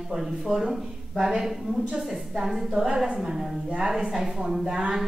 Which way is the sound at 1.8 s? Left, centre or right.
Right.